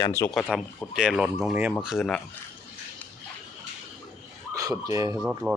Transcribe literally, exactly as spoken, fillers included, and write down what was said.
จารย์สุขก็ทำกุญแจหล่นตรงนี้เมื่อคืนอะ กุญแจรถหล่น